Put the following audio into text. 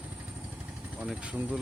অনেক সুন্দর।